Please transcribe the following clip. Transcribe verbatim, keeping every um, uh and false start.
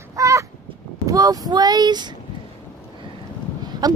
Ah, both ways. I'm